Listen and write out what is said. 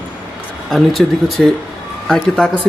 আর নিচের দিকে হচ্ছে আরেকটি তাক আছে।